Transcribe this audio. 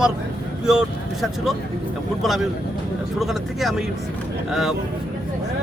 আমার প্রিয় পেশা ছিল ফুটবল। আমি ছোটোকালের থেকে আমি।